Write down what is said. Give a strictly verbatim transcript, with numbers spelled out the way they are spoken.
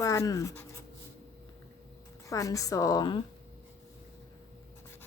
ฟัน ฟันสอง